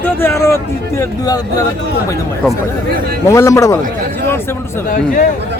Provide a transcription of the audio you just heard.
আরো 2,000 কম পাইতাম ভাই। কম পাই। মোবাইল নাম্বারটা বলেন। 01727।